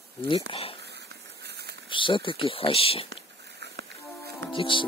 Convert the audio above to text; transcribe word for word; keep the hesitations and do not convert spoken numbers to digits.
Ні. Все-таки хащі. Діксон.